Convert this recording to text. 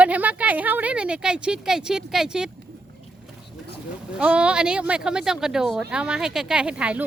พิ่นให้มาใกล้เฮาได้เลยเนี่ยใกล้ชิดใกล้ชิดใกล้ชิด โอ้อันนี้ไม่เขาไม่ต้องกระโดด เอามาให้ใกล้ๆให้ถ่ายรูป.